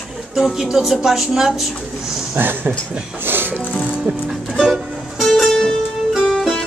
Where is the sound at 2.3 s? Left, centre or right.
Right.